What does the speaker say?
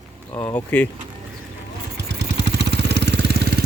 อ๋อโอเค